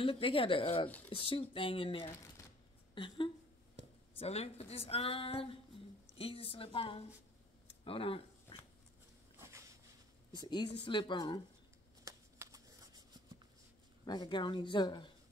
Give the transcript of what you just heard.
Look, they got a shoe thing in there. So let me put this on. Easy slip on. Hold on. It's an easy slip on. Like I got on these.